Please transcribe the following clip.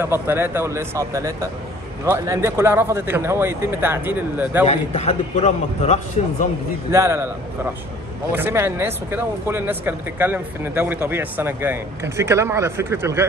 يهبط ثلاثة واللي يصعد ثلاثة. الأندية كلها رفضت ان هو يتم تعديل الدوري. يعني اتحاد الكره ما اقترحش نظام جديد؟ لا لا لا لا، ما اقترحش. هو سمع الناس وكده، وكل الناس كانت بتتكلم في ان الدوري طبيعي السنة الجاية يعني. كان في كلام على فكرة إلغاء.